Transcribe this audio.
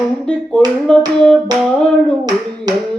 ಹೊಂದಿಕೊಳ್ಳದೆ ಬಾಳು ಉಳಿಯಲ್ಲ.